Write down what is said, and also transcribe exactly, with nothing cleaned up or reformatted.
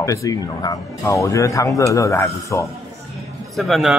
这是玉米浓汤哦，我觉得汤热热的还不错。这个呢。